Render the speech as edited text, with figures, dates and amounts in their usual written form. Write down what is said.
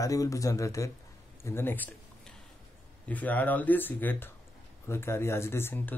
Carry will be generated in the next step. If you add all this, you get the carry as it is into